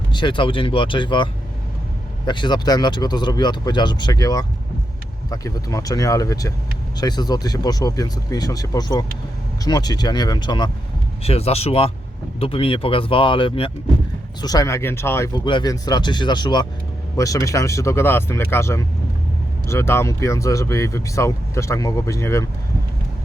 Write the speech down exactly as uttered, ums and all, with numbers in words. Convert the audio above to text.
Dzisiaj cały dzień była trzeźwa. Jak się zapytałem, dlaczego to zrobiła, to powiedziała, że przegięła. Takie wytłumaczenie, ale wiecie, sześćset złotych się poszło, pięćset pięćdziesiąt się poszło grzmocić. Ja nie wiem, czy ona się zaszyła, dupy mi nie pokazywała, ale mia- słyszałem, jak jęczała i w ogóle, więc raczej się zaszyła, bo jeszcze myślałem, że się dogadała z tym lekarzem, że dała mu pieniądze, żeby jej wypisał. Też tak mogło być, nie wiem.